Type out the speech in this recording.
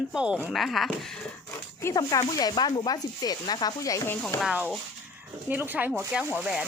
โป่งนะคะ ที่ทำการผู้ใหญ่บ้านหมู่บ้าน 17 นะคะ ผู้ใหญ่เฮงของเรา นี่ลูกชายหัวแก้วหัวแหวน